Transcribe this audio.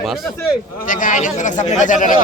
মাছ।